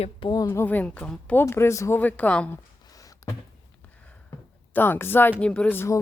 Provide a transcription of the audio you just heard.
По новинкам, по бризговикам. Так, задні бризговики.